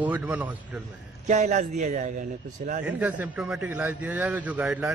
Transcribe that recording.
कोविड-1 hospital में है। क्या इलाज दिया जाएगा इन्हें? कुछ इलाज इनका सिम्टोमेटिक इलाज दिया जाएगा, जो गाइडलाइन।